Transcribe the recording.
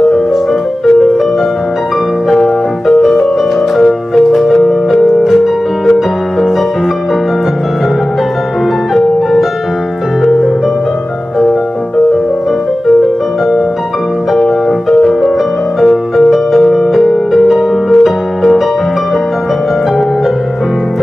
(no speech)